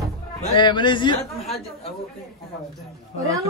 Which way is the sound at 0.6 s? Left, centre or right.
Centre.